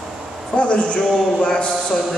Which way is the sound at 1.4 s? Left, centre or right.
Left.